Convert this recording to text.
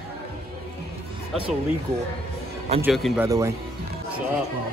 That's illegal. I'm joking, by the way. What's up?